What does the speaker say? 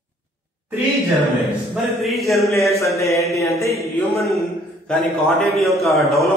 Three germ layers. మరి three germ layers అంటే ఏంటి అంటే హ్యూమన్ కానీ కార్డేట్ యొక్క డెవలప్.